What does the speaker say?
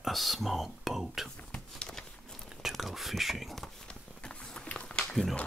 A small boat to go fishing. You know,